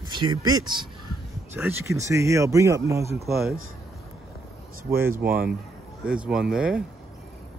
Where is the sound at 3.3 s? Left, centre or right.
Centre.